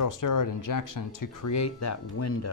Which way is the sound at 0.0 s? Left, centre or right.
Left.